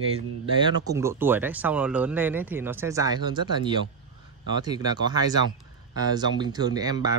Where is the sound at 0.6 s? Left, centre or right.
Centre.